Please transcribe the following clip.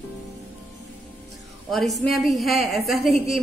और इसमें अभी है, ऐसा नहीं कि।